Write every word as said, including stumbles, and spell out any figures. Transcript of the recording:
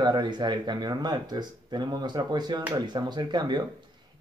Va a realizar el cambio normal. Entonces tenemos nuestra posición, realizamos el cambio.